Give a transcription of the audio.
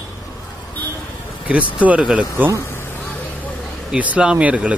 கிறிஸ்துவர்களுக்கும் இஸ்லாமியர்களுக்கும்.